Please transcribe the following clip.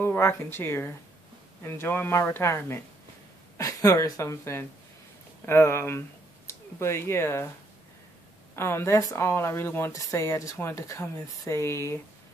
Rocking chair, enjoying my retirement or something. But yeah, that's all I really wanted to say. I just wanted to come and say